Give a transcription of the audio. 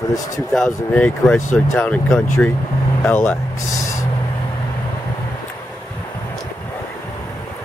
For this 2008 Chrysler Town & Country LX.